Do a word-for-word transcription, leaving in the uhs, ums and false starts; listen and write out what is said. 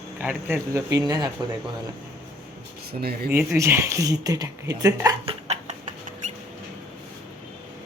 काढते तुझं पिन नाही दाखवत आहे कोणाला. असं नाही रे. हे तुझ्या इथे टाकायचं.